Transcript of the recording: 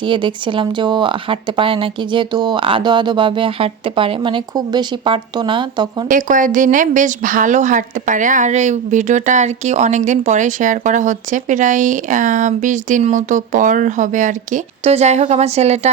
দেখছিলাম যে ও হাঁটতে পারে নাকি, যেহেতু ও আদো আদোভাবে হাঁটতে পারে, মানে খুব বেশি পারতো না তখন। এ কয়েকদিনে বেশ ভালো হাঁটতে পারে। আর এই ভিডিওটা আর কি অনেকদিন পরে শেয়ার করা হচ্ছে, প্রায় 20 দিন মতো পর হবে আর কি। তো যাই হোক, আমার ছেলেটা।